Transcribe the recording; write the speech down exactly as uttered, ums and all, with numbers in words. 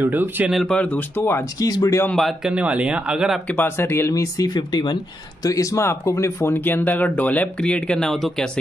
YouTube channel पर। दोस्तों आज की इस वीडियो में हम बात करने वाले हैं, अगर आपके पास है Realme C fifty one तो इसमें आपको अपने फ़ोन के अंदर अगर डॉल ऐप क्रिएट करना हो तो कैसे।